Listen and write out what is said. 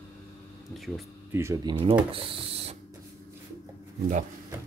Deci o tijă din inox. Da.